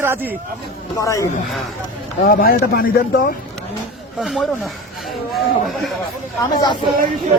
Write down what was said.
রাজি। ভাই, এটা পানি দেন তো। ময়ূর না, আমি যাচ্ছি।